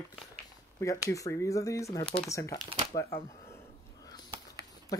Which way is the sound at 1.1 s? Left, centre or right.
Centre.